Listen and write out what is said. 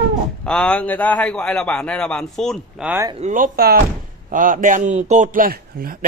Người ta hay gọi là bản này là bản full. Đấy, lốp đèn cột này.